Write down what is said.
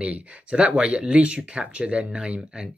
Need. So that way, at least you capture their name and